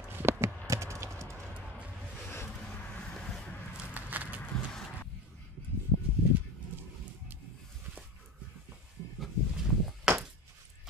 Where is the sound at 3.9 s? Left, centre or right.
Right.